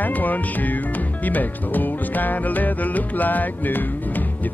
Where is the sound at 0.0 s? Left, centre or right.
Left.